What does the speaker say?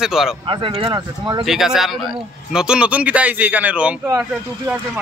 তো আরো? আছে, বেজান আছে। তোমার ঠিক আছে, আর নতুন নতুন কিতা আইছে এখানে রং? তো আছে, টুপি আছে।